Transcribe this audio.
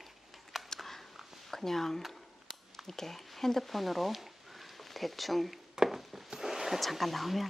그냥 이렇게 핸드폰으로 대충 잠깐 나오면.